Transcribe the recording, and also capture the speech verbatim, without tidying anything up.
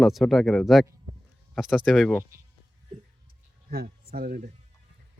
না, ছোট আকারের, যাক আস্তে আস্তে হইব। হ্যাঁ, সারেন এটা।